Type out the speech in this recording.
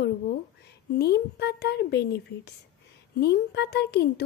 করব নিম পাতার বেনিফিটস। নিম পাতার কিন্তু